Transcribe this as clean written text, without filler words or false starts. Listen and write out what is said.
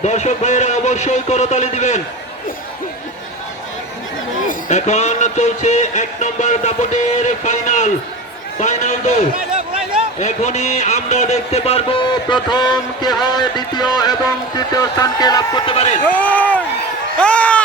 দর্শক ভাইয়েরা অবশ্যই করতালি দিবেন। এখন চলছে 1 নম্বর দাপটের ফাইনাল দৌড়। এখনই আমরা দেখতে পারবো প্রথম কে হয়, দ্বিতীয় এবং তৃতীয় স্থানকে লাভ করতে পারেন।